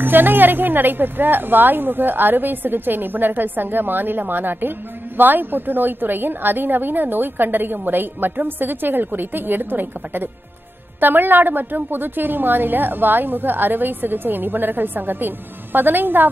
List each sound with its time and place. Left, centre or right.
0.0 s a woman's voice: right